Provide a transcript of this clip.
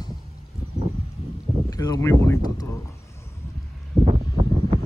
Quedó muy bonito todo.